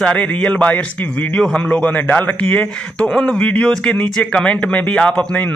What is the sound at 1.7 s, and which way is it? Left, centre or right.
Speech, left.